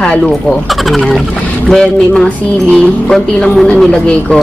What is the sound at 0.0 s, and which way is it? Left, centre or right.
Speech, centre.